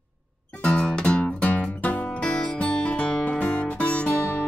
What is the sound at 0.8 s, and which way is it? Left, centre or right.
Music, left.